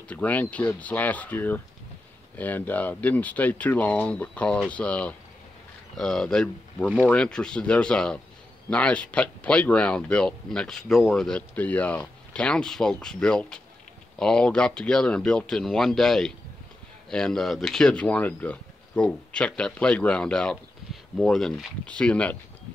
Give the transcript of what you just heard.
The grandkids last year and didn't stay too long because they were more interested. There's a nice playground built next door that the townsfolk built, all got together and built in one day. And the kids wanted to go check that playground out more than seeing that.